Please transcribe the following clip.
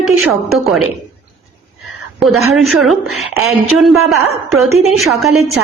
শক্ত করে। উদাহরণস্বরূপ, একজন বাবা প্রতিদিন সকালে।